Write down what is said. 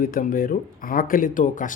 జీవితం వేరు, ఆకలితో.